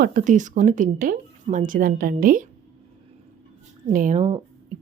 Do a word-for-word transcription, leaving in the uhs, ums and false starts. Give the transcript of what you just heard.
పట్టు తీసుకొని తింటే మంచిదంటండి. నేను.